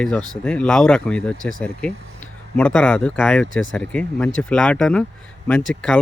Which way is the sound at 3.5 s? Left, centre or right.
Left.